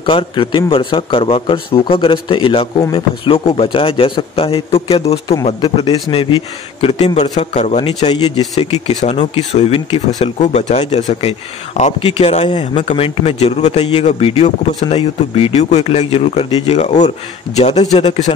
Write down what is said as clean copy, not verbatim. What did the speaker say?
प्रकार कृत्रिम वर्षा करवाकर सूखाग्रस्त इलाकों में फसलों को बचाया जा सकता है। तो क्या दोस्तों मध्य प्रदेश में भी कृत्रिम वर्षा करवानी चाहिए जिससे कि किसानों की सोयाबीन की फसल को बचाया जा सके? आपकी क्या राय है हमें कमेंट में जरूर बताइएगा। वीडियो आपको पसंद आई हो तो वीडियो को एक लाइक जरूर कर दीजिएगा और ज़्यादा से ज़्यादा किसान।